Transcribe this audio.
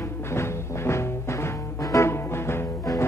(no speech)